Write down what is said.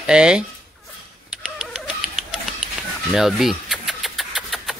A. Mel B.